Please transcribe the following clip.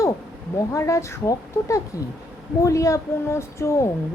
মহারাজ শক্তটা কি? বলিয়া পুনশ্চ।